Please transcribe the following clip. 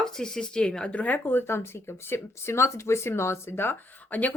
В цій системі, а друге, коли там скільки, в 17-18, да? А некоторі